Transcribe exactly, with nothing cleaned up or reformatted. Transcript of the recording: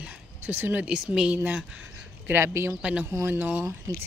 Susunod is May na. Grabe yung panahon, no?